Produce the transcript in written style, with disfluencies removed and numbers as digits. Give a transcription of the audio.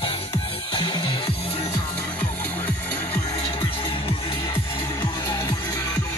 (no speech)